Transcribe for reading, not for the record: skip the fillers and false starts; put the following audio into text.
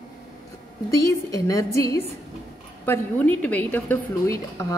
These energies per unit weight of the fluid are